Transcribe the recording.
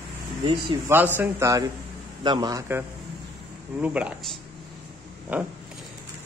Desse vaso sanitário da marca Lubrax. Tá?